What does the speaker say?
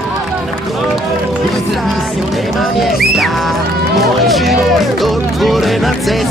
Na koju sranju nema mjesta, moj život otvorena cesta.